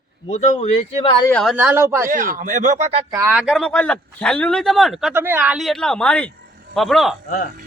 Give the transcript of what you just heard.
હું તો વેચી મારી, હવે ના લઉં પાછી. અમે કોઈ કાગળમાં કોઈ લખેલું નહીં તમને કે તમે આલી એટલે અમારી. ખબરો. હા.